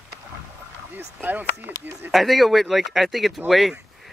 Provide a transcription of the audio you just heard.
I don't see it. I think it went like, I think it's way.